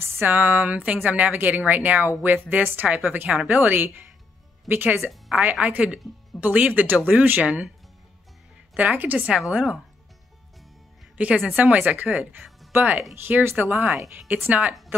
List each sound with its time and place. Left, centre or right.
0.0 s a sound: right
0.3 s a woman's voice: right
5.3 s speech: right
8.7 s speech: right
9.5 s speech: centre
11.1 s a woman's voice: right